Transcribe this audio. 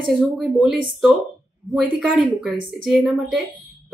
છે, જો હું કંઈ બોલીશ તો હું અહીંથી કાઢી મુકાઈશ, જે એના માટે.